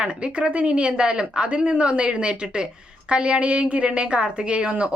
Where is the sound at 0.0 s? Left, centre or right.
Right.